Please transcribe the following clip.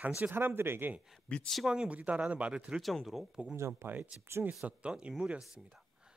당시 사람들에게 미치광이 무디다라는 말을 들을 정도로 복음 전파에 집중했었던 인물이었습니다.